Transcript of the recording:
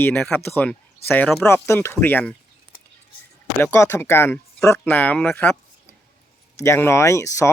นะครับทุกคนใส่รอบๆต้นทุเรียน แล้วก็ทำการรดน้ำนะครับ อย่างน้อย